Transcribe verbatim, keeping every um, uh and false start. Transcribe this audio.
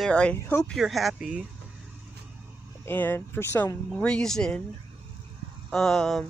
There, I hope you're happy. And for some reason, um,